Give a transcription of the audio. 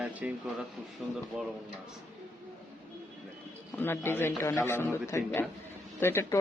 Matching করা খুব সুন্দর বড় ওড়না আছে। ওনার ডিজাইনটা অনেক সুন্দর থাকবে। তো এটা।